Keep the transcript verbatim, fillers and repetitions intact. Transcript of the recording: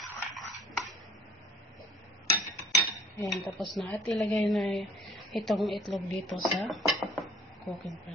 Ayan, tapos na. At ilagay na itong itlog dito sa cooking pan.